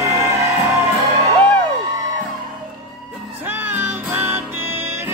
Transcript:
The times I did.